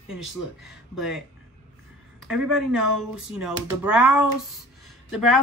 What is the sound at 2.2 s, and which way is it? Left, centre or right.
Speech, centre.